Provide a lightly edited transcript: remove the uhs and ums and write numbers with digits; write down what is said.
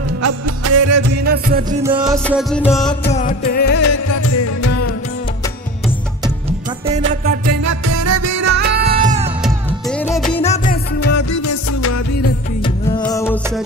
अब तेरे बिना सजना सजना काटे काटे ना, काटे ना काटे ना तेरे बिना बेसुआदी बेसुआदी रतिया। ओ।